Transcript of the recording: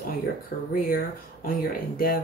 On your career, on your endeavor.